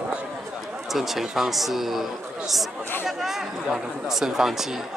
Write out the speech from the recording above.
正前方是圣方济。